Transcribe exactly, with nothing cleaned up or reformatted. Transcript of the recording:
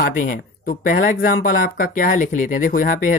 आते हैं। तो पहला एग्जाम्पल आपका क्या है लिख लेते हैं। देखो यहाँ पे है।